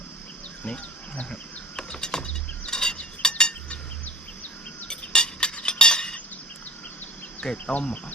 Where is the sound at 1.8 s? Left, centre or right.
Centre.